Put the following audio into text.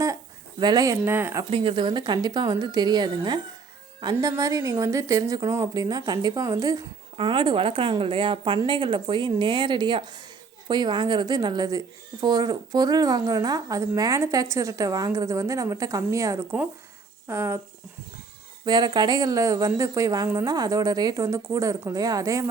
விலை என்ன அப்படிங்கிறது வந்து கண்டிப்பாக வந்து தெரியாதுங்க. அந்த மாதிரி நீங்கள் வந்து தெரிஞ்சுக்கணும் அப்படின்னா கண்டிப்பாக வந்து ஆடு வளர்க்குறாங்க இல்லையா, பண்ணைகளில் போய் நேரடியாக போய் வாங்குறது நல்லது. இப்போ ஒரு பொருள் வாங்குறோன்னா அது மேனுஃபேக்சர்கிட்ட வாங்குறது வந்து நம்மகிட்ட கம்மியாக இருக்கும். வேறு கடைகளில் வந்து போய் வாங்கினோன்னா அதோட ரேட் வந்து கூட இருக்கும் இல்லையா, அதே.